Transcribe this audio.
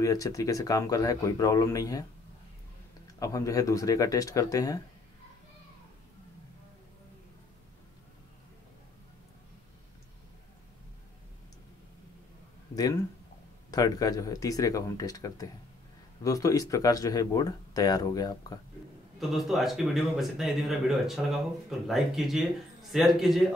अच्छे तरीके से काम कर रहा है, कोई प्रॉब्लम नहीं है। अब हम जो है दूसरे का टेस्ट करते हैं। Then third का जो है, तीसरे का हम टेस्ट करते हैं। दोस्तों इस प्रकार जो है बोर्ड तैयार हो गया आपका। तो दोस्तों आज के वीडियो में बस इतना। यदि मेरा वीडियो अच्छा लगा हो तो लाइक कीजिए, शेयर कीजिए।